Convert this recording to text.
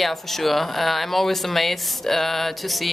Yeah, for sure. I'm always amazed to see.